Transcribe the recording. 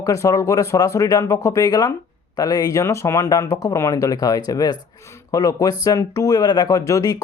পক্ষের সরল করে সরাসরি ডান পক্ষ পেয়ে গেলাম, তাহলে এই জন্য সমান ডান পক্ষ প্রমাণিত লেখা হয়েছে। বেশ, হলো কোয়েশ্চেন 2। এবারে দেখো, যদি